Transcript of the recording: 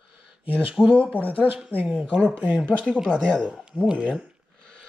Y el escudo por detrás en color, en plástico plateado. Muy bien.